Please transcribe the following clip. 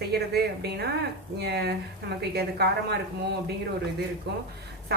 செய்கிறது அப்படின்னா நமக்கு அது காரமாக இருக்குமோ அப்படிங்கிற ஒரு இது இருக்கும்.